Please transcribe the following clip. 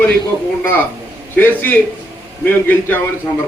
నీకోకుండా చేసి మేము గెలిచామని.